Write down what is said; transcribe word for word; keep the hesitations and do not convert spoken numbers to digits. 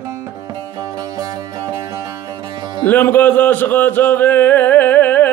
Lem gaza şıka çave.